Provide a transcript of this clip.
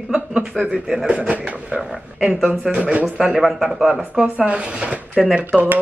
No sé si tiene sentido, pero bueno. Entonces me gusta levantar todas las cosas, tener todo.